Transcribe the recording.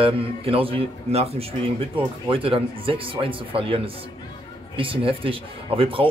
Genauso wie nach dem Spiel gegen Bitburg, heute dann 6:1 zu verlieren, ist ein bisschen heftig. Aber wir brauchen